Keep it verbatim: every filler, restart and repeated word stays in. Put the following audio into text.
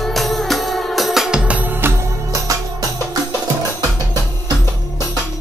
(no speech)